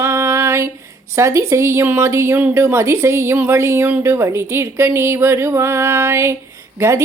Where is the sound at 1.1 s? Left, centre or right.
Right.